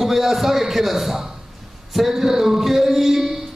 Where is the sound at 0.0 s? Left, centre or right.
Centre.